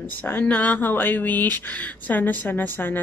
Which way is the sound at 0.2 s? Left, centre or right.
Left.